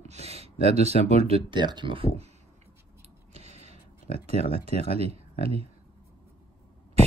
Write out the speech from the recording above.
Là, deux symboles de terre qu'il me faut. La terre, allez, allez.